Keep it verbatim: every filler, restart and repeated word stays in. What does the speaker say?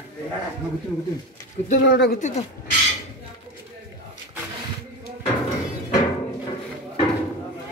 ᱜᱩᱛᱤ ᱜᱩᱛᱤ ᱜᱩᱛᱤ ᱱᱚᱰᱮ ᱜᱩᱛᱤ ᱛᱚ।